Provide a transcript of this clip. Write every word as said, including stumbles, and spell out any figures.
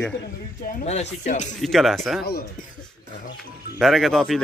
Mana shu ikkalasi. Ikkalasi, ha? Baraka topinglar.